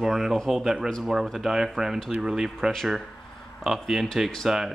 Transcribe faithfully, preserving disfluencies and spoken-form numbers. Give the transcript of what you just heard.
And it'll hold that reservoir with a diaphragm until you relieve pressure off the intake side.